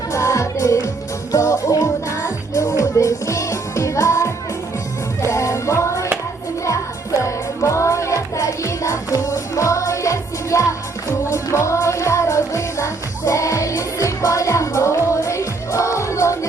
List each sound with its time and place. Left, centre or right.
0.1 s music: left